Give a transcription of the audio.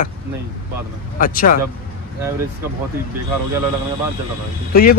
नहीं, बाद में। अच्छा। जब एवरेज का बहुत ही बेकार हो गया, अलॉय लगने के बाद चल रहा था। तो ये।